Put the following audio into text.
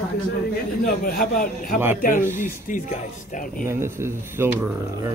No, but how about down these guys down here? And then this is silver, very